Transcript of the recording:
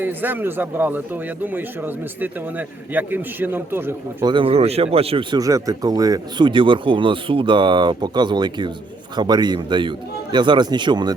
Землю забрали, то я думаю, що розмістити вони якимсь чином теж хочуть. Володимир Григорович, я бачив сюжети, коли судді Верховного суду показували, які хабарі їм дають. Я зараз нічому не